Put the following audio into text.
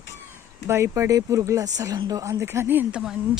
భయపడే పురుగులు అస్సలు ఉండవు. అందుకని ఎంత మంచి.